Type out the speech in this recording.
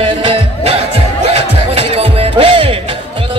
We.